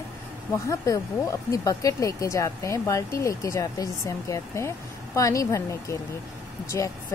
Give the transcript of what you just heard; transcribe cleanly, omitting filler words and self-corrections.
वहाँ पे वो अपनी बकेट लेके जाते हैं, बाल्टी लेके जाते हैं, जिसे हम कहते हैं पानी भरने के लिए। जैक।